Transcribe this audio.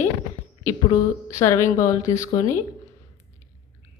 ఇప్పుడు serving bowl తీసుకొని.